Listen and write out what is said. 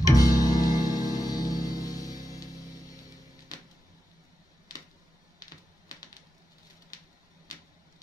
(no speech)